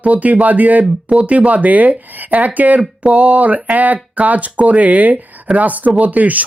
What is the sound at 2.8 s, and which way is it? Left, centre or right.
Speech, right.